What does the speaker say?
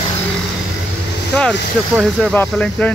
Claro que se você for reservar pela internet,